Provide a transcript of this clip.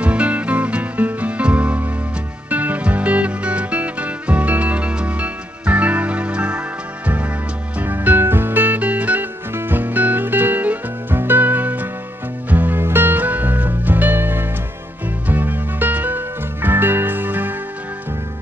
(no speech)